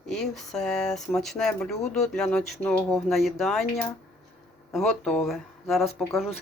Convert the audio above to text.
І все, смачне блюдо для ночного наїдання готове. Зараз покажу,